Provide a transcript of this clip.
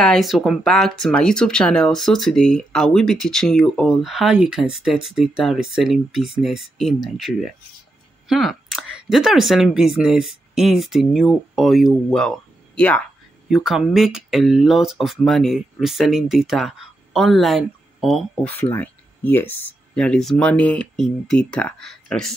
Guys, welcome back to my YouTube channel. So today I will be teaching you all how you can start data reselling business in Nigeria. Data reselling business is the new oil well. Yeah, you can make a lot of money reselling data online or offline. Yes, there is money in data reselling.